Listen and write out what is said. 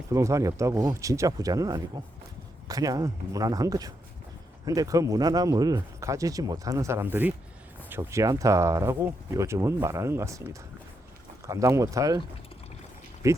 부동산이 없다고 진짜 부자는 아니고 그냥 무난한 거죠. 근데 그 무난함을 가지지 못하는 사람들이 적지 않다라고 요즘은 말하는 것 같습니다. 감당 못할 빚.